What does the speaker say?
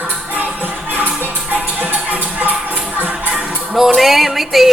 โนเน่ไม่ตี